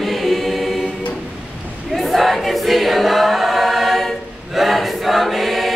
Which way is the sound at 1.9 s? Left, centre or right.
Centre.